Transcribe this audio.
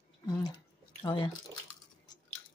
Ừ, rồi à.